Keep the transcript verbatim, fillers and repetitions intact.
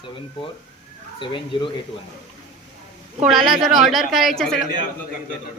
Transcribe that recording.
Seven four seven zero eight one. कोणाला जर order करायची असेल. आपलं करतात.